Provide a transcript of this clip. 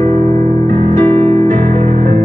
(no speech)